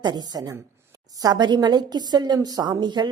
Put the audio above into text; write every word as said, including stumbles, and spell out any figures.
தரிசனம். சபரிமலைக்கு செல்லும் சாமிகள்.